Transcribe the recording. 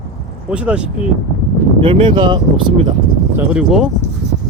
보시다시피 열매가 없습니다. 자, 그리고